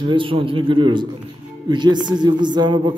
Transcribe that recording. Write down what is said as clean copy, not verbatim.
Sonucunu görüyoruz. Ücretsiz yıldızlama.